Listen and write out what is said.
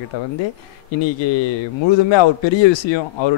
கிட்ட வந்து இன்றைக்கி முழுதுமே அவர் பெரிய விஷயம். அவர்.